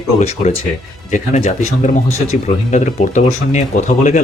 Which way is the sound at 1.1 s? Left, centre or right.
Left.